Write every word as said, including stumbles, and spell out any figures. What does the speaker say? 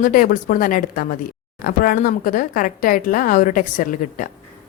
Table spoon തന്നെ എടുത്താൽ മതി. അപ്പോഴാണ് നമുക്കത് കറക്റ്റായിട്ടുള്ള ആ ഒരു ടെക്സ്ചറിൽ കിട്ടുക.